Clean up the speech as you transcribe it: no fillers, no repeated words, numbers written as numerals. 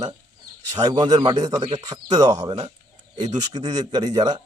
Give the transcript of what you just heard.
সাহেবগঞ্জের মাটিতে তাদেরকে থাকতে দেওয়া হবে না। এই দুষ্কৃতিকারী যারা,